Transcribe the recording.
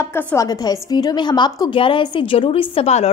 आपका स्वागत है। इस वीडियो में हम आपको 11 ऐसे जरूरी सवाल और